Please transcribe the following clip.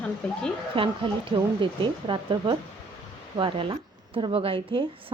छानपैकी फॅनखाली ठेवून देते रात्रभर वाऱ्याला. तर बघा इथे.